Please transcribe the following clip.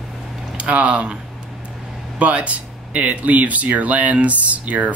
But it leaves your lens, your